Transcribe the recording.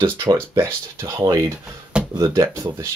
does try its best to hide the depth of this